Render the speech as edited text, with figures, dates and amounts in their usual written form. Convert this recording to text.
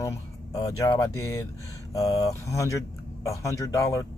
Job I did, $100.